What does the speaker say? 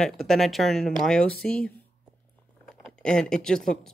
But then I turned into my OC, and it just looked